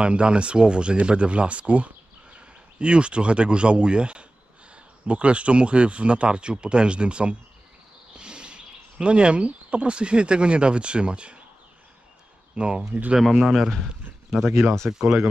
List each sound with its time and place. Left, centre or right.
0.0 s speech: right
12.5 s speech: right
13.2 s a man's voice: centre
14.9 s a man's voice: centre